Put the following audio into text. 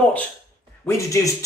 We introduced